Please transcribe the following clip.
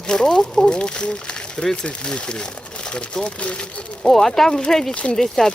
Гороху. Гороху, 30 літрів картоплі. О, а там вже 80.